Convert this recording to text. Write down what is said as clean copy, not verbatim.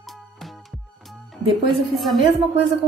Depois eu fiz a mesma coisa com